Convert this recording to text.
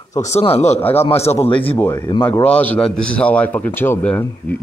So Seunghan, look, I got myself a lazy boy in my garage, and this is how I fucking chill, man.